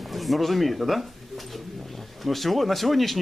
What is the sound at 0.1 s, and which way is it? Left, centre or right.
Speech, centre.